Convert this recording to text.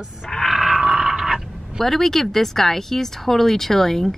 What do we give this guy? He's totally chilling.